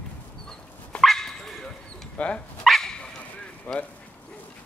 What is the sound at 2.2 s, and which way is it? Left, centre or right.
Dog, left.